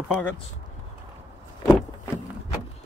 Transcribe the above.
Pockets.